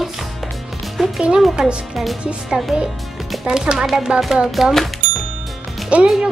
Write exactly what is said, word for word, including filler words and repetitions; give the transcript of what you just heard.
Ini kayaknya bukan scrunchies, tapi ketan sama ada bubble gum. Ini juga.